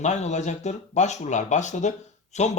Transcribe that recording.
Online olacaktır. Başvurular başladı. Son